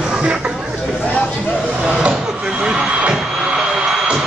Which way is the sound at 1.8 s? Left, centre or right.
Centre.